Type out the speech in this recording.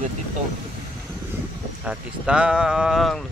Aquí están.